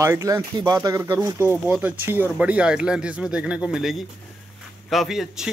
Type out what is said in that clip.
Height length की बात अगर करूं तो बहुत अच्छी और बड़ी हाइट लेंथ इसमें देखने को मिलेगी। काफ़ी अच्छी।